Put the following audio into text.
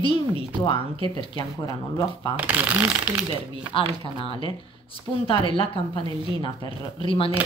Vi invito anche, per chi ancora non lo ha fatto, di iscrivervi al canale, spuntare la campanellina per rimanere